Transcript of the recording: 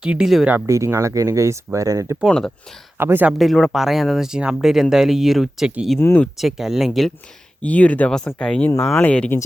കിടിലെ ഒരു അപ്ഡേറ്റിങ്ങുകളൊക്കെയാണ് ഗൈസ് വരാനായിട്ട് പോണത്. അപ്പോൾ ഈ അപ്ഡേറ്റിലൂടെ പറയാൻ എന്താണെന്ന് വെച്ച് കഴിഞ്ഞാൽ, അപ്ഡേറ്റ് എന്തായാലും ഈ ഒരു ഉച്ചയ്ക്ക്, ഇന്ന് ഉച്ചയ്ക്ക് അല്ലെങ്കിൽ ഈ ഒരു ദിവസം കഴിഞ്ഞ് നാളെ ആയിരിക്കും.